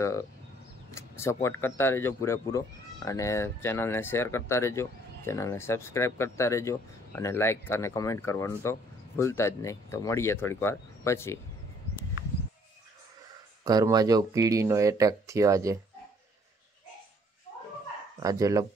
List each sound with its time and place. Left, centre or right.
0.9 s speech: centre
13.7 s speech: centre
18.2 s speech: centre